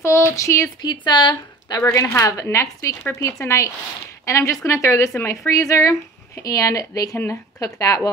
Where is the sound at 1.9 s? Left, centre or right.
Left.